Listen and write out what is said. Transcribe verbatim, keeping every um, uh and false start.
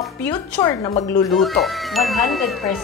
Future na magluluto. one hundred percent.